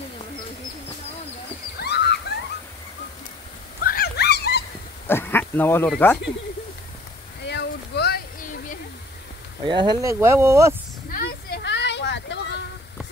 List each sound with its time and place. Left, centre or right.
1.8 s a sound: left
3.8 s dog: left
5.0 s speech: centre
7.4 s a sound: left
9.7 s speech: centre
11.1 s vehicle: left